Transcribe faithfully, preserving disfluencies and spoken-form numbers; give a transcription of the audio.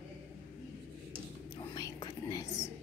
Oh my goodness.